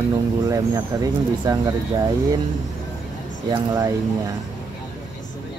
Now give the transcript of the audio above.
Menunggu lemnya kering bisa ngerjain yang lainnya.